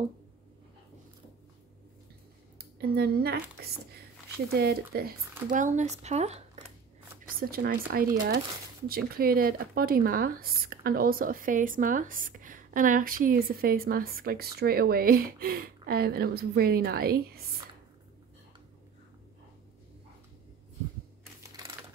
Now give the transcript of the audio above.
And then next, she did this wellness pack, which was such a nice idea, which included a body mask and also a face mask. And I actually used the face mask like straight away, and it was really nice.